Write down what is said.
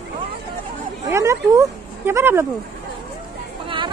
Ya mlebu. Ya pada mlebu.